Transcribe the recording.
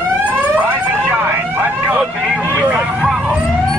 Rise and shine. Let's go, team. We've got a problem.